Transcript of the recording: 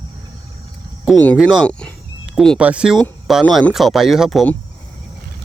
กุ้งพี่น้อง กุ้งปลาซิวปลาน้อยมันเข้าไปอยู่ครับผม